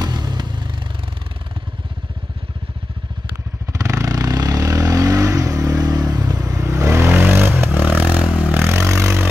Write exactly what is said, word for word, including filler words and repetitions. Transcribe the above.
(no speech)